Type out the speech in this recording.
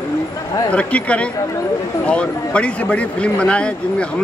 तरक्की करे और बड़ी से बड़ी फिल्म बनाए जिनमें हम।